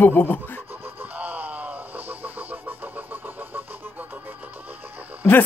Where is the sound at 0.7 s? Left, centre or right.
Right.